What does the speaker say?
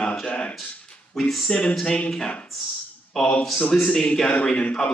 Act with 17 counts of soliciting, gathering and